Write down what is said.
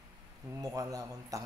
Mukha lang akong tanga.